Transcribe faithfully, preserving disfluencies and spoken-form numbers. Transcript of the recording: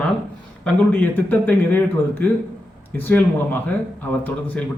ஆனால் தங்களுடைய திட்டத்தை நிறைவேற்றுவதற்கு இஸ்ரேல் மூலமாக அவர் தொடர்ந்து செயல்பட்டு.